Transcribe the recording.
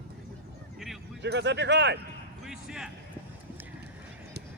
Кирил, Жига, забігай! Ближче.